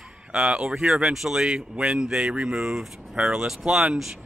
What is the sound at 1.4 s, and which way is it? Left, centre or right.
Speech, centre.